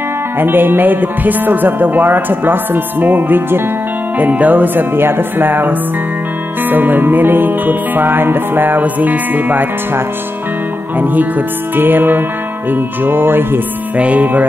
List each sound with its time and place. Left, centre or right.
0.4 s music: right
4.2 s music: right
13.9 s music: right